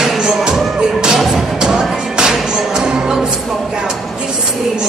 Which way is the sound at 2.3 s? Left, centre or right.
Centre.